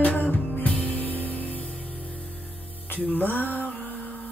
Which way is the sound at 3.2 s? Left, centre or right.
Left.